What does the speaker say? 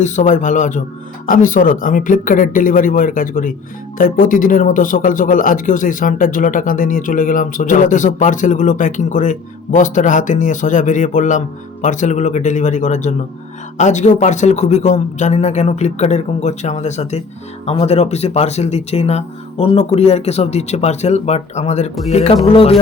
সবাই ভালো আছো। আমি শরৎ, আমি ফ্লিপকার্টের ডেলিভারি বয়ের কাজ করি। তাই প্রতিদিনের মতো সকাল সকাল আজকেও সেই সান্টার ঝোলাটা কাঁধে নিয়ে চলে গেলাম সোজা। ঝোলাতে সব পার্সেলগুলো প্যাকিং করে বস্তাটা হাতে নিয়ে সোজা বেরিয়ে পড়লাম পার্সেলগুলোকে ডেলিভারি করার জন্য। আজকেও পার্সেল খুবই কম, জানি না কেন ফ্লিপকার্ট এরকম করছে আমাদের সাথে। আমাদের অফিসে পার্সেল দিচ্ছেই না, অন্য কুরিয়ারকে সব দিচ্ছে পার্সেল, বাট আমাদের কুরিয়ার পিক আপগুলো।